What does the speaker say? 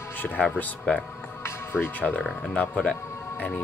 Should have respect for each other and not put any